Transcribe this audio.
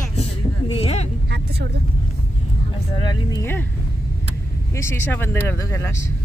नहीं है, हाथ तो छोड़ दो। हरिद्वार वाली नहीं है। ये शीशा बंद कर दो कैलाश।